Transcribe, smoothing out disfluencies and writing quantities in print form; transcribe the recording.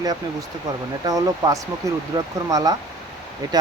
আপনি বুঝতে পারবেন। এটা হলো পাঁচমুখী রুদ্রাক্ষর মালা। এটা।